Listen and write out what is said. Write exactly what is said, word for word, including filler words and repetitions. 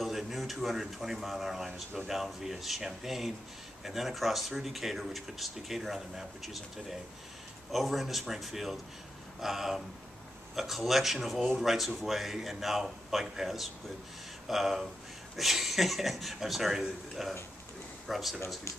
A new two hundred twenty mile an hour line is to go down via Champaign and then across through Decatur, which puts Decatur on the map, which isn't today, over into Springfield, um, a collection of old rights of way and now bike paths. But uh, I'm sorry, uh, Rob Sadowski's.